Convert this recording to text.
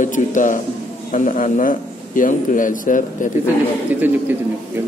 Juta anak-anak yang belajar dari rumah. Ditunjuk, ditunjuk.